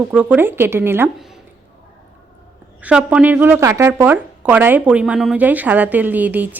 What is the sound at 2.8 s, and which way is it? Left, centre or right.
Speech, centre.